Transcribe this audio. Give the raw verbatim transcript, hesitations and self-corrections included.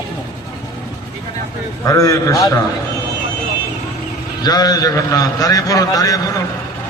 হরে কৃষ্ণ, জয় জগন্নাথ। দাঁড়িয়ে পড়ুন, দাঁড়িয়ে পড়ুন।